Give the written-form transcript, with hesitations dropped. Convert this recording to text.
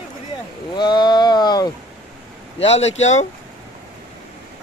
Wow. यहाँ लेके आओ।